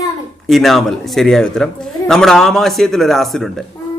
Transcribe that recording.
Enamel. ശരിയായ ഉത്തരം. നമ്മുടെ ആമാശയത്തിൽ ഒരു ആസിഡ് ഉണ്ട്.